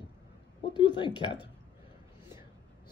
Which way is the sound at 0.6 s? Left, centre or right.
Centre.